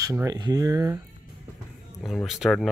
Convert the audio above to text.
Right here, and we're starting